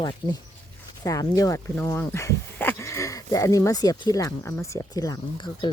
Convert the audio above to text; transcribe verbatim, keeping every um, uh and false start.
ดนี่ สามยอดพี่น้อง แต่อันนี้มาเสียบที่หลังเอามาเสียบที่หลังเขาก็